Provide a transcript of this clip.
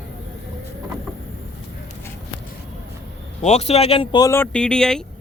Volkswagen Polo TDI.